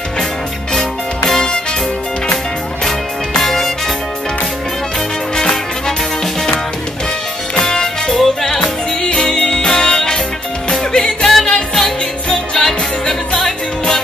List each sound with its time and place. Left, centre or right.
1.3 s music: centre
3.3 s music: centre
5.3 s music: centre
7.6 s music: centre
8.5 s music: left
11.2 s music: centre